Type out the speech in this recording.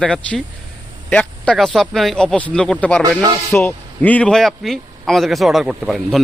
দেখাচ্ছি, একটা গাছও আপনি অপছন্দ করতে পারবেন না। সো নির্ভয়ে আপনি আমাদের কাছে অর্ডার করতে পারেন। ধন্যবাদ।